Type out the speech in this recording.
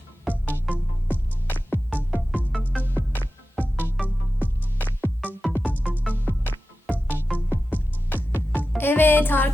Evet.